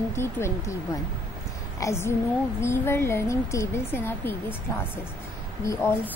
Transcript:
2021. As you know, we were learning tables in our previous classes. We also